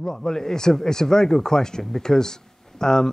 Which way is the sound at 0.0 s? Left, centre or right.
Centre.